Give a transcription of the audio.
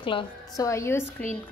Cloth. So I use clean.